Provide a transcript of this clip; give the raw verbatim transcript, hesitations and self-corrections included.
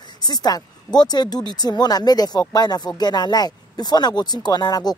Sister go take do the thing, more na make dem for kpai na for get na lie. Before na go think on na go.